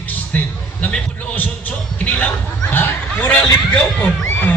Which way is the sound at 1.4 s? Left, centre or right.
Centre.